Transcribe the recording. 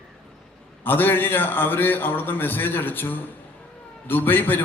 അത് കഴിഞ്ഞ് അവർ അവിടുന്ന് മെസ്സേജ് അടിച്ചു, ദുബൈ.